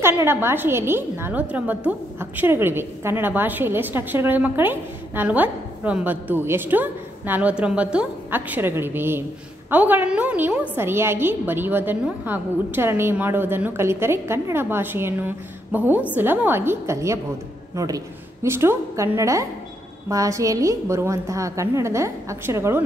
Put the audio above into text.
ಕನ್ನಡ ಭಾಷೆಯಲ್ಲಿ 49 ಅಕ್ಷರಗಳಿವೆ. ಕನ್ನಡ ಭಾಷೆಯಲ್ಲಿ ಎಷ್ಟು ಅಕ್ಷರಗಳಿವೆ ಮಕ್ಕಳೇ? 49. ಎಷ್ಟು? 49 ಅಕ್ಷರಗಳಿವೆ. ಅವುಗಳನ್ನು ನೀವು ಸರಿಯಾಗಿ ಬರೆಯುವುದನ್ನು ಹಾಗೂ ಉಚ್ಚಾರಣೆ ಮಾಡುವುದನ್ನು ಕಲಿತರೆ ಕನ್ನಡ ಭಾಷೆಯನ್ನು ಬಹು ಸುಲಭವಾಗಿ ಕಲಿಯಬಹುದು. ನೋಡ್ರಿ, ಇಷ್ಟು ಕನ್ನಡ ಭಾಷೆಯಲ್ಲಿ ಬರುವಂತಹ ಕನ್ನಡದ ಅಕ್ಷರಗಳು.